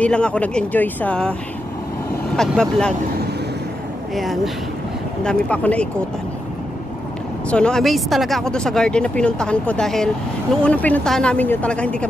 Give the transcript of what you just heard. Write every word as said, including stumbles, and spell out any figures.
Hindi lang ako nag-enjoy sa pagbablog. Ayan. Ang dami pa ako naikutan. So, no, amazed talaga ako doon sa garden na pinuntahan ko dahil nung unang pinuntahan namin yun, talaga hindi kami